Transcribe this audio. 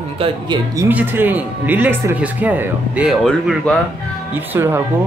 그러니까 이게 이미지 트레이닝, 릴렉스를 계속 해야 해요. 내 얼굴과 입술하고.